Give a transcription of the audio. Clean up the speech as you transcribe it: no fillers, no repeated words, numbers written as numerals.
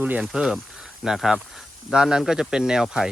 ทุเรียนเพิ่มนะครับ ด้านนั้นก็จะเป็นแนวไผ่